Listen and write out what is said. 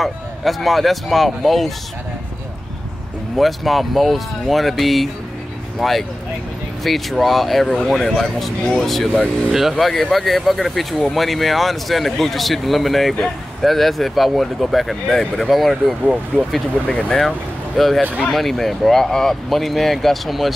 That's my most wanna be like feature I ever wanted, like on some bullshit. Like yeah. If I get a feature with Money Man, I understand the Gucci shit, the lemonade, but that's if I wanted to go back in the day. But if I want to do a feature with a nigga now, it would have to be Money Man, bro. Money Man got so much.